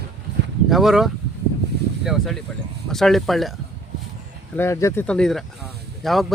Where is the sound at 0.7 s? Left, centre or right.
Centre.